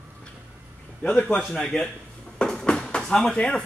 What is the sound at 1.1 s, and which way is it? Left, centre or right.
Speech, centre.